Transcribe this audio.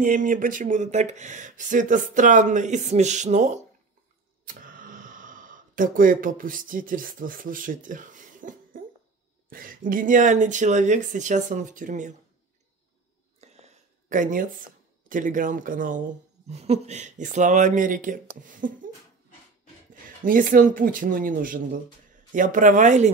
И мне почему-то так все это странно и смешно. Такое попустительство, слушайте. Гениальный человек, сейчас он в тюрьме. Конец телеграм-каналу. И слава Америке. Но если он Путину не нужен был. Я права или